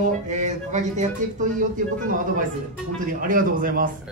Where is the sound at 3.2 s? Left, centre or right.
Right.